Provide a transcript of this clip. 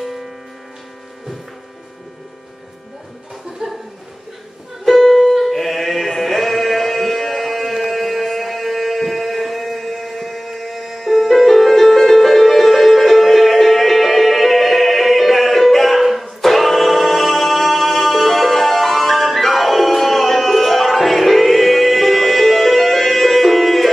Ei pelkkä.